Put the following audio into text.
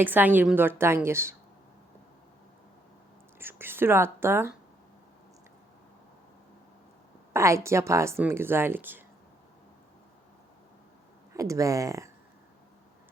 80-24'ten gir. Şu küsüratta belki yaparsın bir güzellik. Hadi be.